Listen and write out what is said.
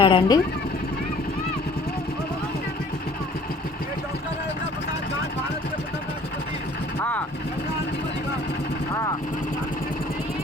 అండి. हाँ।